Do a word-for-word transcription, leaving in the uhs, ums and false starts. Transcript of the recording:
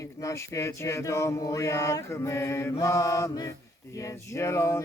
Na świecie domu jak my mamy, jest zielony.